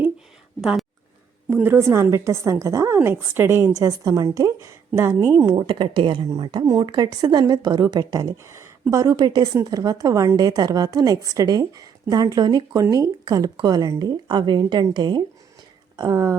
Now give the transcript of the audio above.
దాన్ని ముందు రోజు నానబెట్టేస్తాం కదా, నెక్స్ట్ డే ఏం చేస్తామంటే దాన్ని మూట కట్టేయాలన్నమాట. మూట కట్టేసి దాని మీద బరువు పెట్టాలి. బరువు పెట్టేసిన తర్వాత వన్ డే తర్వాత నెక్స్ట్ డే దాంట్లోని కొన్ని కలుపుకోవాలండి. అవేంటంటే